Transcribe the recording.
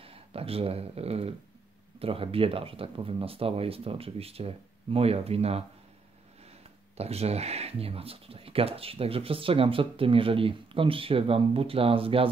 Także trochę bieda, że tak powiem, nastała. Jest to oczywiście moja wina. Także nie ma co tutaj gadać. Także przestrzegam przed tym, jeżeli kończy się Wam butla z gazem,